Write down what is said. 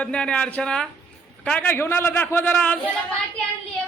आणि अर्चना काय काय घेऊन आला दाखवा जरा आज. पाटी आणली.